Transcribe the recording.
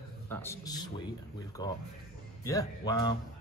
That's sweet. We've got, yeah, wow.